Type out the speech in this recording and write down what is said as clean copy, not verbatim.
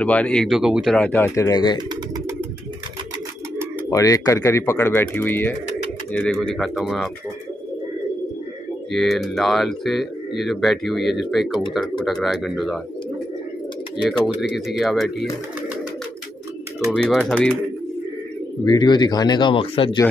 बार एक दो कबूतर आते आते रह गए और एक करकरी पकड़ बैठी हुई है। ये देखो, दिखाता हूँ मैं आपको। ये लाल से ये जो बैठी हुई है जिस पे एक कबूतर कुटक रहा है गंडोदार, ये कबूतरी किसी के यहाँ बैठी है। तो व्यूअर्स, अभी वीडियो दिखाने का मकसद जो